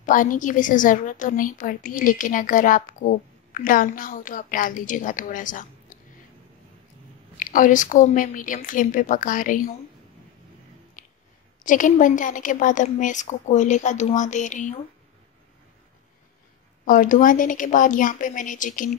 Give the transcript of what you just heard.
पानी की वैसे ज़रूरत तो नहीं पड़ती, लेकिन अगर आपको डालना हो तो आप डाल दीजिएगा थोड़ा सा। और इसको मैं मीडियम फ्लेम पे पका रही हूँ। चिकन बन जाने के बाद अब मैं इसको कोयले का धुआं दे रही हूँ। और धुआं देने के बाद यहाँ पे मैंने चिकन।